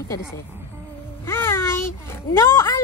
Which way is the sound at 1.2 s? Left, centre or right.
Centre.